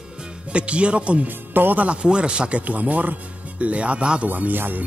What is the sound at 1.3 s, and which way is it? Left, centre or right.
Speech, right.